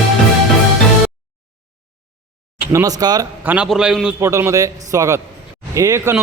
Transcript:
नमस्कार, Khanapur live news पोर्टलमध्ये स्वागत. 1.